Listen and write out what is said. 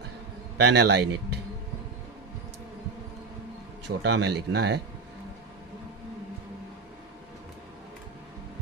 Panel I need, छोटा में लिखना है।